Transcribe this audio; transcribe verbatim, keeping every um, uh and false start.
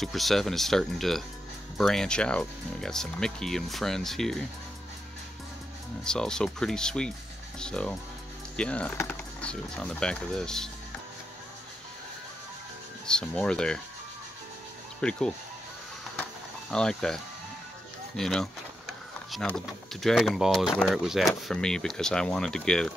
Super seven is starting to branch out. We got some Mickey and Friends here. That's also pretty sweet. So, yeah. Let's see what's on the back of this. Some more there. It's pretty cool. I like that. You know. Now, the, the Dragon Ball is where it was at for me because I wanted to get